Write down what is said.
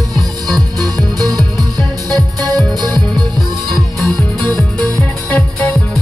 (no speech)